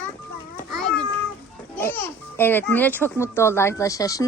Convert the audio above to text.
Haydi. Evet, Mira çok mutlu oldu arkadaşlar. Şimdi